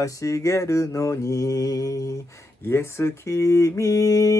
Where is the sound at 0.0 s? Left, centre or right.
Left.